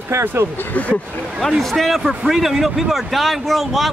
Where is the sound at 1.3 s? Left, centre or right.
Centre.